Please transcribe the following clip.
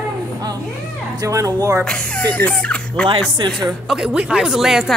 Oh, Joanna Ward Fitness Life Center. Okay, when was the last time?